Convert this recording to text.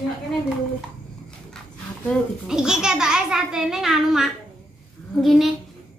Sate dibuka. Iki ketoke satene nganu, Mak. Gini.